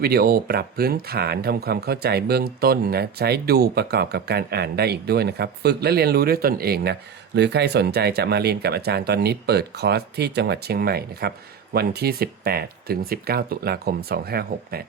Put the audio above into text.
วิดีโอปรับพื้นฐานทำความเข้าใจเบื้องต้นนะใช้ดูประกอบกับการอ่านได้อีกด้วยนะครับ ฝึกและเรียนรู้ด้วยตนเองนะหรือใครสนใจจะมาเรียนกับอาจารย์ตอนนี้เปิดคอร์สที่จังหวัดเชียงใหม่นะครับ วันที่ 18 ถึง 19 ตุลาคม 2568